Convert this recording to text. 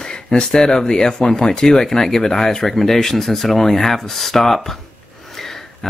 Instead of the f1.2, I cannot give it the highest recommendation since it's only a half a stop.